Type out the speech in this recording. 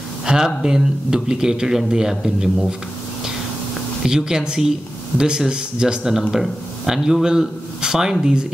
have been duplicated and they have been removed. You can see this is just the number, and you will find these.